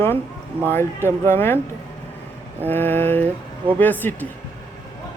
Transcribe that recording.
Mild temperament, obesity.